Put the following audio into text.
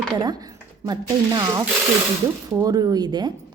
ಈ ಥರ ಮತ್ತೆ ಇನ್ನು ಹಾಫ್ ಕೆಜಿದು 4 ಇದೆ.